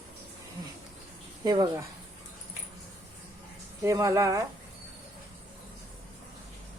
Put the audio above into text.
हे बघा, हे मला.